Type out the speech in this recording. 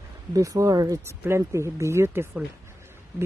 Before, it's plenty beautiful.